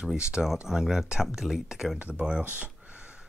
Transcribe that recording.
Restart, and I'm going to tap delete to go into the BIOS.